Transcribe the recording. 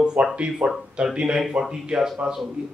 40, 39, 40 के आसपास होगी।